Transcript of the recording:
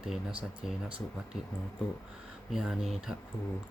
Etena saccena suvatthi hotu. Yānīdha bhūtāni